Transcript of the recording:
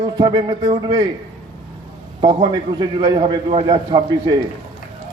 উৎসবে মেতে উঠবে, তখন 21শে জুলাই হবে 2026-এ।